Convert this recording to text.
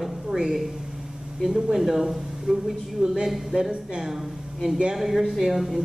Thread in the window through which you will let us down, and gather yourselves.